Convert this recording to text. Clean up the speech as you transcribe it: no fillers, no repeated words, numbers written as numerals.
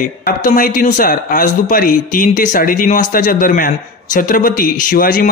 प्राप्त माहितीनुसार आज दुपारी 3 ते 3:30 वाजताच्या दरम्यान छत्रपती शिवाजी.